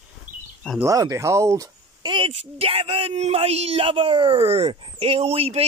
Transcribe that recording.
And lo and behold, it's Devon, my lover! Here we be.